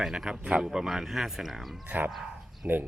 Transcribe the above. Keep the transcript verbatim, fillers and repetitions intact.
นะครับ ครับ อยู่ประมาณ ห้า สนาม ครับหนึ่ง